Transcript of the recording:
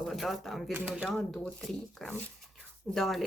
Да, там від нуля до трійки. Далі.